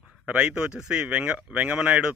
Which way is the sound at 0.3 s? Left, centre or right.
Right.